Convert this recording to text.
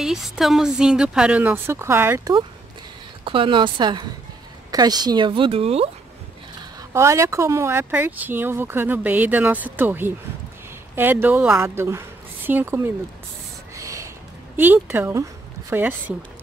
Estamos indo para o nosso quarto com a nossa caixinha voodoo. Olha como é pertinho o Vulcano Bay da nossa torre. É do lado, 5 minutos. E então, foi assim.